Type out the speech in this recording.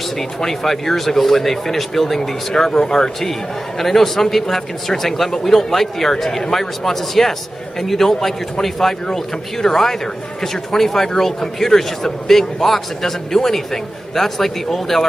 25 years ago when they finished building the Scarborough RT. And I know some people have concerns saying, Glenn, but we don't like the RT. And my response is yes, and you don't like your 25-year-old computer either, because your 25-year-old computer is just a big box that doesn't do anything. That's like the old